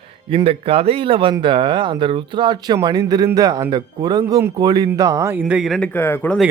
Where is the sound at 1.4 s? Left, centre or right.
Right.